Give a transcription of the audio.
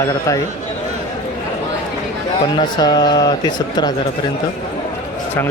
बाजारात आहे. 50 ते 70 हजारापर्यंत चांगल्या.